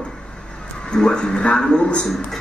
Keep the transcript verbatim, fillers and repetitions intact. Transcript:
Working with animals and.